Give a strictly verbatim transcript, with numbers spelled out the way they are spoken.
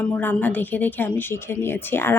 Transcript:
আম্মুর রান্না দেখে দেখে আমি শিখে নিয়েছি। আর।